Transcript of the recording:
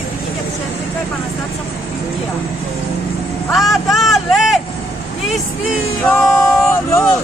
Για τους 11 επαναστάτες από την Τουρκία. Adalet istiyoruz.